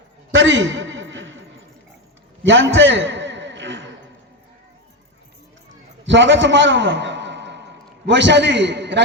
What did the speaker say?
तरी यांचे स्वागत समारंभ वैशाली.